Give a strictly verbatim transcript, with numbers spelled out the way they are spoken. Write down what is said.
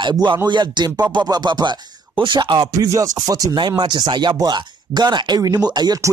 Ebu ano yɛ den papapapapa. Wohwɛ our previous forty-nine matches a yɛabɔ a, Ghana ɛwi ne mu ɛyɛ.